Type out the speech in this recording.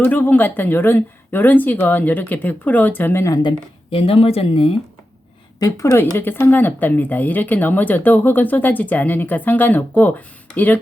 루루분 같은 요런 식은 이렇게 100% 저면 한다면 얘 넘어졌네. 100% 이렇게 상관없답니다. 이렇게 넘어져도 흙은 쏟아지지 않으니까 상관없고 이렇게.